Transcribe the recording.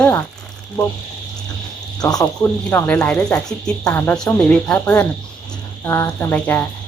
อ บ่ ก็ขอบคุณพี่น้องหลายๆ เด้อจ้ะที่ติดตามรับชมเบเบ้พาเพลิน จั่งใดก็